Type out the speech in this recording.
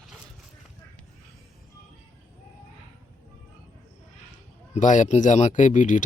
ভাই, আপনি যে আমাকে ভিডিওটা।